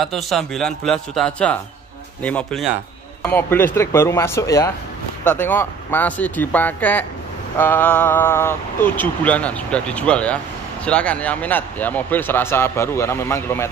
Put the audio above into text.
119 juta aja. Ini mobilnya. Mobil listrik baru masuk ya. Kita tengok masih dipakai 7 bulanan sudah dijual ya. Silakan yang minat ya, mobil serasa baru karena memang kilometer.